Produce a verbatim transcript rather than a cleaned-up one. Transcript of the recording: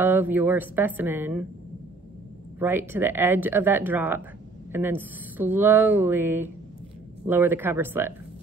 Of your specimen right to the edge of that drop, and then slowly lower the cover slip.